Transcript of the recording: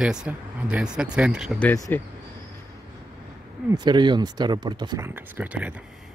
Одеса, Одеса, центр Одеси. Це район Старопортофранковського рядом.